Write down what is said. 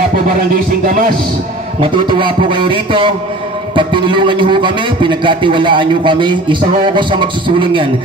Po Barangay Singkamas, matutuwa po kayo rito. Pag tinulungan niyo ho kami, pinagkatiwalaan niyo kami, isa ho ako sa magsusulong yan.